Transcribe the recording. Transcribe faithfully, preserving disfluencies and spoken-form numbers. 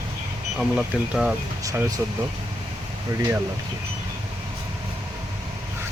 আমলা তেলটা সাড়ে চোদ্দো রিয়াল আর কি।